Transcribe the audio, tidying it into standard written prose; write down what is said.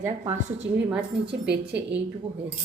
যাক, 500 চিংড়ি মাছ নিচ্ছি, বেছে এইটুকু হয়েছে।